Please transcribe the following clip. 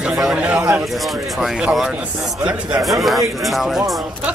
Give up, just keep trying hard. Have the talent.